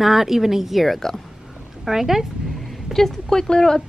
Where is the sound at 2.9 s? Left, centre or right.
Centre.